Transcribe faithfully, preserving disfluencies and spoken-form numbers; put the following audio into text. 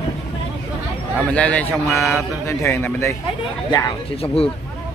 Rồi mình lên lên sông, trên thuyền này mình đi dạo trên sông Hương.